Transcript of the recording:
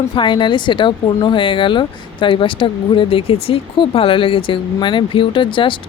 Finally সেটাও পূর্ণ হয়ে গেল। চারিপাশটা ঘুরে দেখেছি, খুব ভালো লেগেছে, মানে ভিউটা জাস্ট।